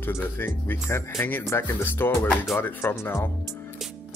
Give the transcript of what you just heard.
To the thing. We can't hang it back in the store where we got it from now.